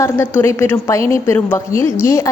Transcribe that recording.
சார்ந்த துறை பெறும் பயனை பெறும் வகையில்.